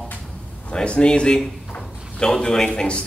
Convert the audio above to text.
Nice and easy. Don't do anything stupid.